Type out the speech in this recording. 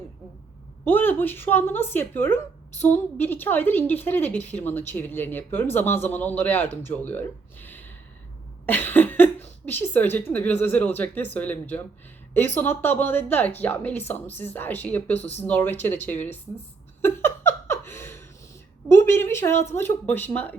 Bu arada bu işi şu anda nasıl yapıyorum? Son 1-2 aydır İngiltere'de bir firmanın çevirilerini yapıyorum. Zaman zaman onlara yardımcı oluyorum. Bir şey söyleyecektim de biraz özel olacak diye söylemeyeceğim. En son hatta bana dediler ki ya Melisa Hanım, siz her şeyi yapıyorsunuz. Siz Norveççe de çevirirsiniz. Bu benim iş hayatımda çok başıma